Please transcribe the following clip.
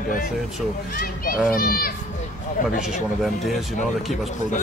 Get third. So maybe it's just one of them days, you know, the keeper's pulled a